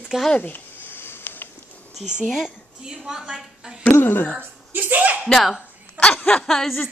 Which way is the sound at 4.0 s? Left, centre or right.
Left.